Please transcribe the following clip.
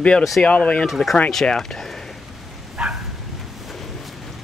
Be able to see all the way into the crankshaft.